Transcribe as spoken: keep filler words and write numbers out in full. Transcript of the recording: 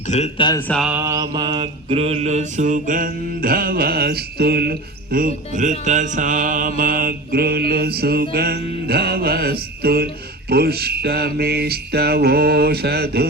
ఘృత సామగ్రులు సుగంధ వస్తులు, ఘృత సామగ్రులు సుగంధ వస్తులు, పుష్టమిష్ట ఓషధు.